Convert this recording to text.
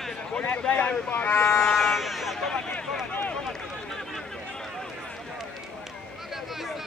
Right, Brian.